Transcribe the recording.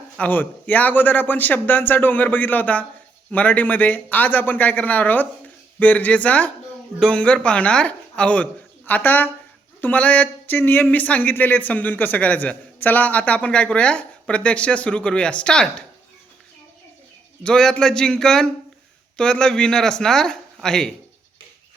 आहोत. या अगोदर आपण शब्दांचा डोंगर बघितला होता मराठीमध्ये. आज आपण काय करणार आहोत? बेरजेचा डोंगर पाहणार आहोत. आता तुम्हाला याचे नियम मी सांगितलेले आहेत समजून कसं करायचं. चला, आता आपण काय करूया, प्रत्यक्ष सुरू करूया. स्टार्ट. जो यातला जिंकन तो यातला विनर असणार आहे.